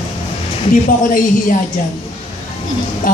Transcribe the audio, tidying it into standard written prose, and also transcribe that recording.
Hindi po ako nahihiya dyan.